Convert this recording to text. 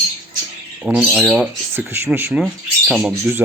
Onun ayağı sıkışmış mı? Tamam, düzel.